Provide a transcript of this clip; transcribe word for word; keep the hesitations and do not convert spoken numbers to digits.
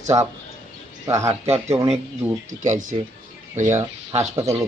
চাপ, তা হাঁটতে হাঁটতে অনেক দূর থেকে আইছে, হইয়া হাসপাতাল।